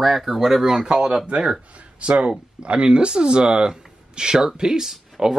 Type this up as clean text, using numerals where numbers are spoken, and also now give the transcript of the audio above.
Rack or whatever you want to call it up there. So, I mean, this is a sharp piece.